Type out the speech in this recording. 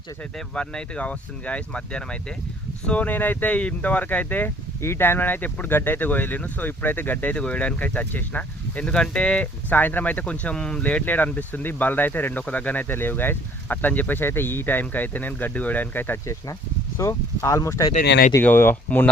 వచ్చేసి అయితే 1 అయితే కావస్తుంది గాయస్ మధ్యాహ్నం అయితే. సో నేనైతే ఇంతవరకు అయితే ఈ టైంలో అయితే ఎప్పుడు గడ్డి అయితే కోయలేను. సో ఇప్పుడైతే గడ్డి అయితే కోయడానికి అయితే వచ్చేసిన. ఎందుకంటే సాయంత్రం అయితే కొంచెం లేట్ లేట్ అనిపిస్తుంది. బల్ల అయితే రెండు ఒక దగ్గర అయితే లేవు గాయస్. అట్లా అని చెప్పేసి అయితే ఈ టైంకి అయితే నేను గడ్డి కోయడానికి అయితే వచ్చేసిన. సో ఆల్మోస్ట్ అయితే నేనైతే ఇక 3-4.